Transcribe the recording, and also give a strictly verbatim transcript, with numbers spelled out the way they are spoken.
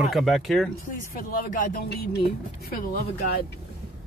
Want to come back here? Please, for the love of God, don't leave me. For the love of God.